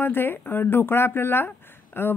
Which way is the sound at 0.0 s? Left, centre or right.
Left.